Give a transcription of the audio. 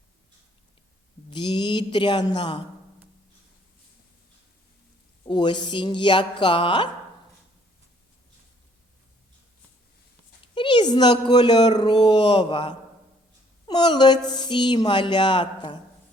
Вітряна. Осінь яка? Різнокольорова. Молодці, малята!